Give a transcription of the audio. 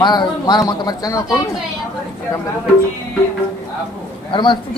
મારામાં તમારી ચેનલ ખોલું ને તમને. અરમાન.